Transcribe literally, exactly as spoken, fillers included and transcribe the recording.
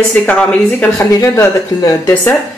Les caramélisés كنخلي غير داك ال dessert.